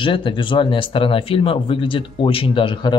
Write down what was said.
Бюджета визуальная сторона фильма выглядит очень даже хорошо.